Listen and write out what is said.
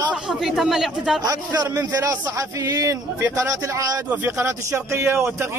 صحفي تم الاعتداء. أكثر من 3 صحفيين في قناة العهد وفي قناة الشرقية والتغيير.